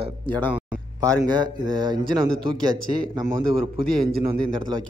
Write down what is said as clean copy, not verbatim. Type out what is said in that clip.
இடம் பாருங்கள். இது இன்ஜினை வந்து தூக்கியாச்சு. நம்ம வந்து ஒரு புதிய இன்ஜின் வந்து இந்த இடத்துல வைக்க.